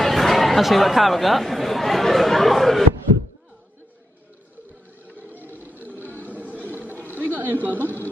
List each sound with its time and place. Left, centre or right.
0.0 s speech: centre
5.3 s chatter: right
5.9 s a sound: right
6.9 s chatter: right